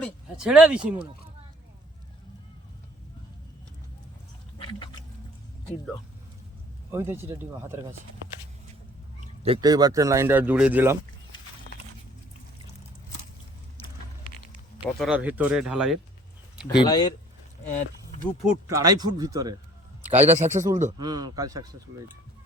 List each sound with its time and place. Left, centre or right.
0.0 s speech: centre
4.5 s a sound: centre
6.9 s speech: centre
9.2 s speech: centre
14.5 s speech: centre
16.8 s speech: centre
18.4 s speech: centre
20.0 s a sound: centre
20.2 s speech: right